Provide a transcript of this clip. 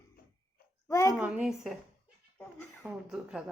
Bu Tamam, neyse. Olduğu kadar.